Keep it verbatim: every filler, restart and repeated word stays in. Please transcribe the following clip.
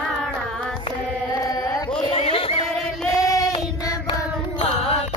से। के कर ले इन बहुआ।